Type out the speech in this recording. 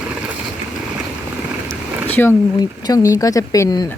ช่วงนี้ก็จะเป็น